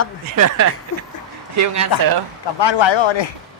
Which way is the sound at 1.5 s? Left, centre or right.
Right.